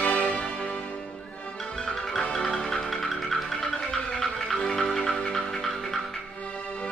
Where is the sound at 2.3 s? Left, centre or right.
Centre.